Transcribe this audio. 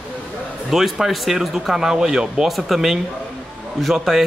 Dois parceiros do canal aí, ó. Mostra também o JR.